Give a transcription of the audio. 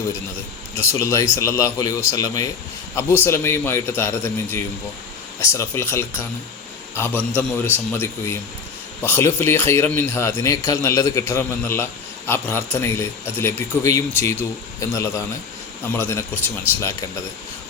വരുന്നത്. റസൂലുള്ളാഹി സ്വല്ലല്ലാഹു അലൈഹി വസല്ലമയെ അബൂ സലമയുമായിട്ട് താരതമ്യം ചെയ്യുമ്പോൾ അഷ്റഫുൽ ഖൽഖാണ്. ആ ബന്ധം അവർ സമ്മതിക്കുകയും വഖ്ലുഫ് ലി ഖൈറൻ മിൻഹ, അതിനേക്കാൾ നല്ലത് കിട്ടണമെന്നുള്ള ആ പ്രാർത്ഥനയിൽ അത് ലഭിക്കുകയും ചെയ്തു എന്നുള്ളതാണ് നമ്മളതിനെക്കുറിച്ച് മനസ്സിലാക്കേണ്ടത്.